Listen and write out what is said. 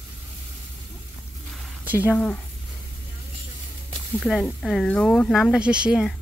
Chỉ cho lên lú nắm đây xí xí.